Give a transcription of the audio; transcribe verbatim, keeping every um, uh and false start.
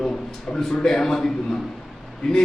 அப்படின்னு சொல்லிட்டு ஏமாத்திட்டு இருந்தாங்க. இன்னும்.